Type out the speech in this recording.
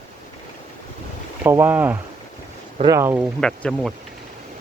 เพราะว่า เราแบตจะหมด